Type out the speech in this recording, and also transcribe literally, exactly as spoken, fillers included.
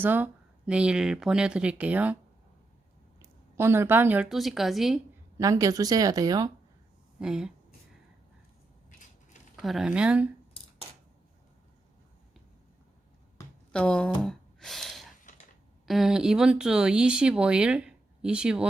내일 보내드릴게요. 오늘 밤 열두 시까지 남겨주셔야 돼요. 네. 그러면 또 음, 이번 주 이십오 일, 이십오